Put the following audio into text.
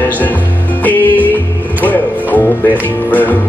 There's an 8, 12, 4 bedroom.